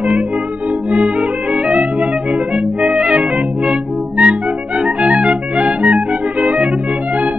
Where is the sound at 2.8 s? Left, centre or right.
Right.